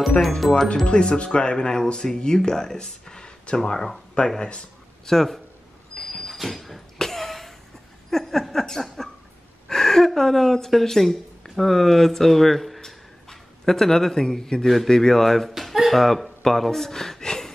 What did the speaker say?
Thanks for watching. Please subscribe, and I will see you guys tomorrow. Bye, guys. Soph. Oh no, it's finishing. Oh, it's over. That's another thing you can do with Baby Alive bottles.